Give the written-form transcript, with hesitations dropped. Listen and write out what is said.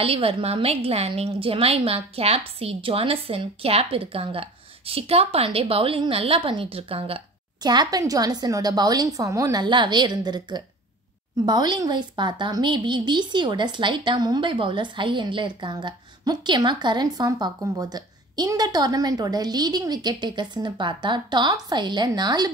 Verma, Meg Lanning, Jemimah, Capsey, Jonassen, Capp இருக்காங்க. Shikha Pandey bowling நல்லா பண்ணிட்டு இருக்காங்க. கேப் அண்ட் ஜானசனோட பவுலிங் ஃபார்மும் நல்லாவே இருந்திருக்கு. பவுலிங் வைஸ் பார்த்தா மேபி டிசியோட ஸ்லைட்டாக மும்பை பவுலர்ஸ் ஹை எண்டில் இருக்காங்க. முக்கியமாக கரண்ட் ஃபார்ம் பார்க்கும்போது. இந்த டோர்னமெண்ட்டோட லீடிங் விக்கெட் டேக்கர்ஸ்னு பார்த்தா டாப் 5ல 4.